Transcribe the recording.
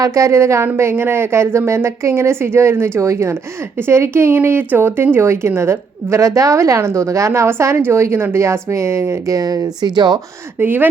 ആൾക്കാർ ഇത് കാണുമ്പോൾ എങ്ങനെ കരുതും എന്നൊക്കെ ഇങ്ങനെ സിജോ ഇരുന്ന് ചോദിക്കുന്നുണ്ട്. ശരിക്കും ഇങ്ങനെ ഈ ചോദ്യം ചോദിക്കുന്നത് വൃതാവിലാണെന്ന് തോന്നുന്നു. കാരണം അവസാനം ചോദിക്കുന്നുണ്ട് ജാസ്മിൻ സിജോ, ഇവൻ.